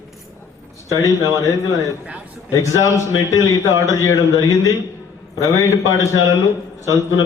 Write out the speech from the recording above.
Study అనేది exams material ఇట్లా order చేయడం జరిగింది. ప్రైవేట్ పాఠశాలలు చదువుతున్న.